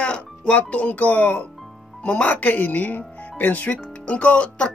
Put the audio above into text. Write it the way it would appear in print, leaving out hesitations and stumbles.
Waktu engkau memakai ini Penswitch, engkau.